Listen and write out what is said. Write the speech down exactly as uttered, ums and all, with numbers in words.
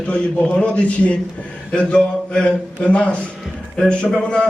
Святої Богородиці до нас, щоб вона.